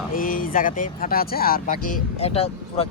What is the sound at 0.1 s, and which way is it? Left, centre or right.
A man's voice, left.